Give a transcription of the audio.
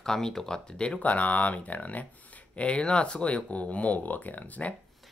深みとかって出るかなみたいなね、いうのはすごいよく思うわけなんですね。